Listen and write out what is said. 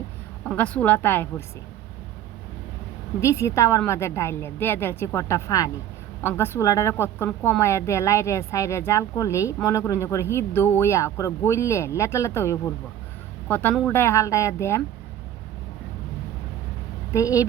অঙ্কা চুলা তাই পড়ছে। দিছি তাওয়ার মাঝে ডাইলে দিয়ে দিলছি কটা ফানি। অঙ্কা চুলাটারে কতক্ষণ কমায়া দে লাইরে সাইরে জাল করলেই মনে করুন যে করে হিদ্দ ওয়া করে গইলে লেতা লেতা হয়ে পড়বো। কতক্ষণ উল্টায় হালটায় দেম। তো এই।